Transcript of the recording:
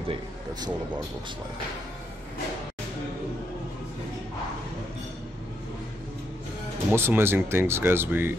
Day. That's all the bar looks like. The most amazing things, guys, we